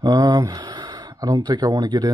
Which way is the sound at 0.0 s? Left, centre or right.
Right.